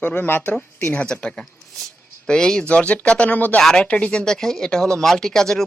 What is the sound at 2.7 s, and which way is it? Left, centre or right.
Speech, left.